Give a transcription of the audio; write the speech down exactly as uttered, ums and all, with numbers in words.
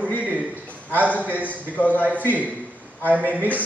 Read it as it is because I feel I may miss.